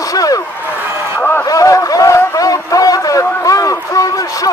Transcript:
Shoe. Run across both boards and move through the chute.